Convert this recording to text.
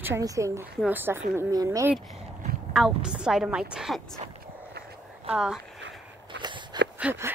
Anything most definitely man-made outside of my tent.